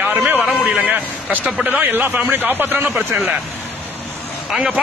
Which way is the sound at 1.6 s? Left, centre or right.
Right.